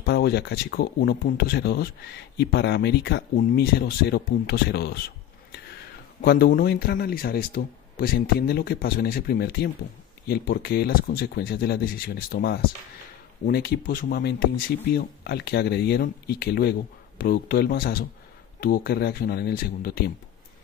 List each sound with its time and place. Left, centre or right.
0.0 s speech: left
6.2 s speech: left